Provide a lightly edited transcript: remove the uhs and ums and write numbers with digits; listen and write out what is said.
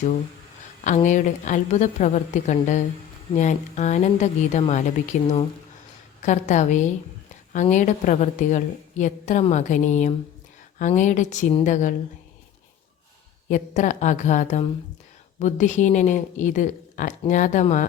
അങ്ങയുടെ അത്ഭുത പ്രവൃത്തി കണ്ട് ഞാൻ ആനന്ദഗീതമാലപിക്കുന്നു. കർത്താവേ, അങ്ങയുടെ പ്രവൃത്തികൾ എത്ര മഹനീയം! അങ്ങയുടെ ചിന്തകൾ എത്ര അഗാധം! ബുദ്ധിഹീനന് ഇത്.